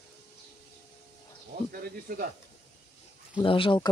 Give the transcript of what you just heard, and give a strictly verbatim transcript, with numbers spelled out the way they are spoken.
Оскар, иди сюда. Да, жалко.